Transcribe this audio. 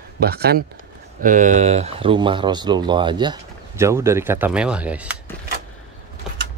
Bahkan rumah Rasulullah aja jauh dari kata mewah guys.